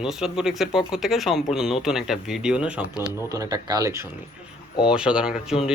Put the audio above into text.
নুসরাত বুটিক্সের পক্ষ থেকে সম্পূর্ণ নতুন একটা ভিডিও নিয়ে, সম্পূর্ণ নতুন একটা কালেকশন নিয়ে। অসাধারণ একটা চুনরি।